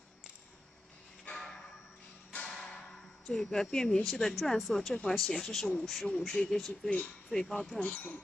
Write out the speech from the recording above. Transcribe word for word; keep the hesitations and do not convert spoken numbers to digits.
这个变频器的转速这块显示是五十，五十已经是最最高转速。